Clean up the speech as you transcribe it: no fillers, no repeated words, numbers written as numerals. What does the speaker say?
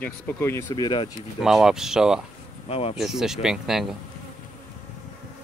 Spokojnie sobie radzi, widać. Mała pszczoła. Mała Jest coś pszczółka. pięknego.